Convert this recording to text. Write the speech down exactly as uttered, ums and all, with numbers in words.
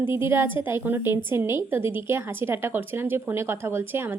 দিদিরা আছে, তাই কোনো টেনশন নেই। তো দিদিকে হাসি ঠাট্টা করছিলাম যে ফোনে কথা বলছে আমাদের।